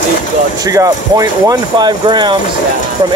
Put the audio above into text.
She got 0.15 grams from